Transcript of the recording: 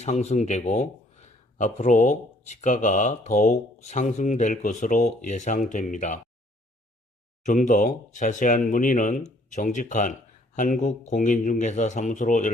상승되고 앞으로 지가가 더욱 상승될 것으로 예상됩니다. 좀 더 자세한 문의는 정직한 한국공인중개사 사무소로.